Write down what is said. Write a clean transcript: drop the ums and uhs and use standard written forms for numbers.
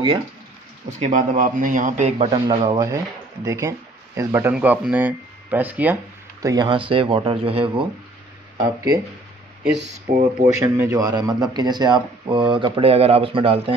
गया। उसके बाद अब आपने यहाँ पे एक बटन लगा हुआ है, देखें इस बटन को आपने प्रेस किया तो यहाँ से वाटर जो है वो आपके इस पोर्शन में जो आ रहा है, मतलब कि जैसे आप कपड़े अगर आप उसमें डालते हैं।